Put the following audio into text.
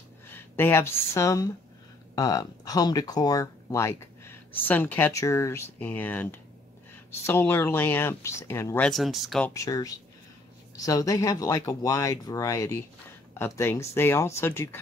They have some home decor like suncatchers and solar lamps and resin sculptures. So they have like a wide variety of things. They also do